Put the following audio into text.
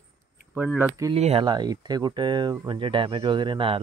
पण लकीली ह्याला इथे कुठे म्हणजे डॅमेज वगैरे नाही आला.